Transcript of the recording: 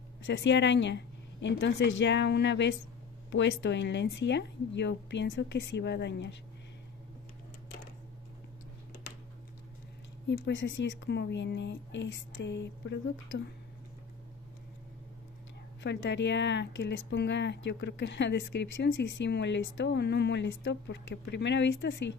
O sea, sí araña. Entonces ya una vez puesto en la encía, yo pienso que sí va a dañar. Y pues así es como viene este producto. Faltaría que les ponga, yo creo que en la descripción, si sí molestó o no molestó, porque a primera vista sí.